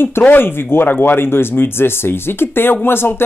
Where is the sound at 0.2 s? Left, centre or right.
Left.